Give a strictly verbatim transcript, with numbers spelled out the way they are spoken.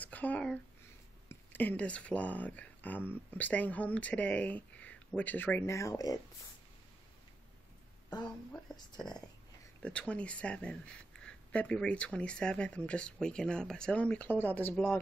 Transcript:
Car in this vlog. Um, I'm staying home today, which is right now it's, um, what is today? The twenty-seventh, February twenty-seventh. I'm just waking up. I said, let me close out this vlog.